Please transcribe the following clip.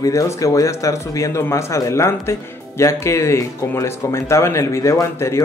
Videos que voy a estar subiendo más adelante, ya que como les comentaba en el video anterior,